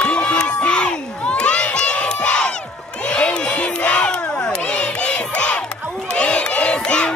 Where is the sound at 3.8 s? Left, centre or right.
Left.